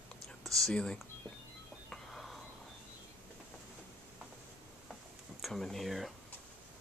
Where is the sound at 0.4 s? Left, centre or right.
Centre.